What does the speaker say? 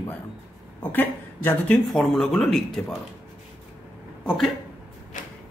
ওকে, যাতে তুমি ফর্মুলাগুলো লিখতে পারো। ওকে।